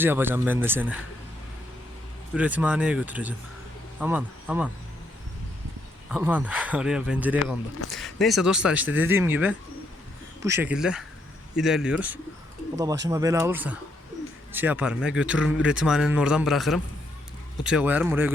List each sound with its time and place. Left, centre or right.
0.0 s speech: centre
2.3 s speech: centre
6.1 s speech: centre